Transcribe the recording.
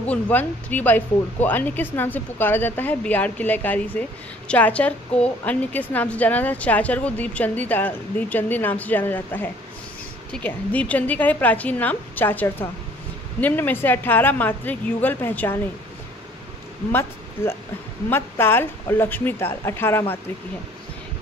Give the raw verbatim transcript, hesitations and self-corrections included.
One three by four को अन्य किस नाम से पुकारा जाता है? बियाड़ की लयकारी से। चाचर को अन्य किस नाम से जाना जाता है? चाचर को दीपचंदी दीपचंदी नाम से जाना जाता है। ठीक है, दीपचंदी का ही प्राचीन नाम चाचर था। निम्न में से अठारह मात्रिक युगल पहचाने। मत मत ताल और लक्ष्मी ताल अठारह मात्रिक की है।